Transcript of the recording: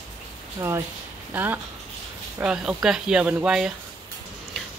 Rồi, đó. Rồi, ok, giờ mình quay.